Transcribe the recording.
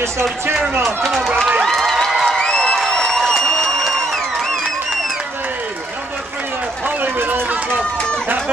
So cheer him on. Come on, Bradley. Come on, Number 3 there, Polly with all the club.